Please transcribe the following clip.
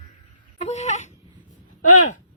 เออ